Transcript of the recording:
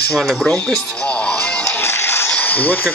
Максимальная громкость. И вот как.